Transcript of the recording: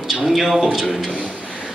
장려곡이죠, 일종의.